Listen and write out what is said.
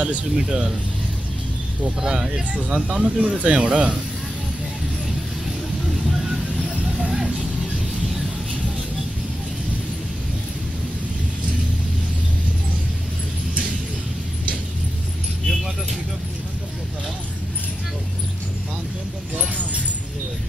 40 kilometre, Pokhara 157 kilometre छ यहाँबाट। यो बाटो छिटो पुग्छ नि त पोखरा। 500 त झर्न।